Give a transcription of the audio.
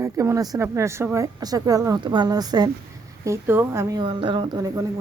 কেমন আছেন আপনারা সবাই? আশা করি আল্লাহর রহমতে ভালো আছেন। এই তো আমিও আল্লাহর রহমতে অনেক অনেক।